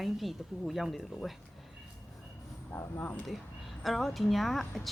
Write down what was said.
င်းပြည်တစ်ခုခုရောက်နေတယ်လို့ပဲဒါတော့မအောင်သေးအဲ့တော့ဒီည။